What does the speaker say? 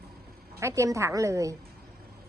ให้เต็มถังเลย